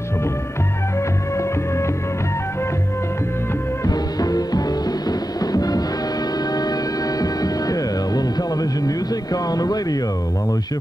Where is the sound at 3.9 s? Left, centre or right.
Left.